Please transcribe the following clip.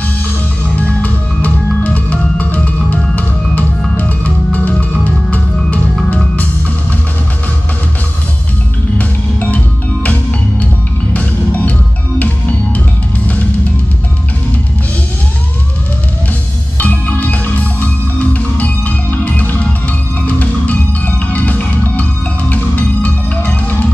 (no speech)